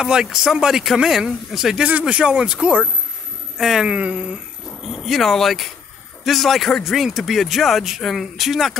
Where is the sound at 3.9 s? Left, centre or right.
Right.